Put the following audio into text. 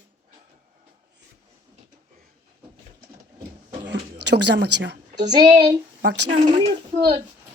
Çok güzel makine. Kuzey. Makine. Bilmiyorsun.